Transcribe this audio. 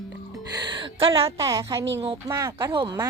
ก็แล้วแต่ใครมีงบมากก็ถมมาก